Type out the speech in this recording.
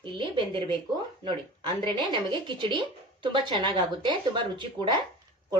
ಇಲ್ಲಿ ಬೆಂದಿರಬೇಕು ನೋಡಿ. ಅಂದ್ರೇನೆ ನಮಗೆ ಕಿಚಡಿ ತುಂಬಾ ಚೆನ್ನಾಗಾಗುತ್ತೆ, ತುಂಬಾ ರುಚಿ ಕೂಡ.